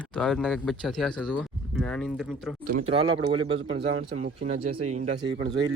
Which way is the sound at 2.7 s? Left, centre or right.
Right.